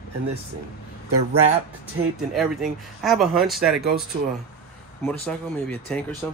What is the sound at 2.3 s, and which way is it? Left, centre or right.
Speech, centre.